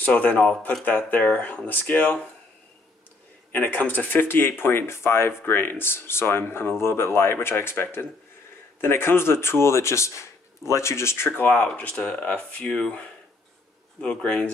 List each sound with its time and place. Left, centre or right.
0.0 s speech: left
3.5 s speech: left
11.4 s speech: left
14.0 s speech: centre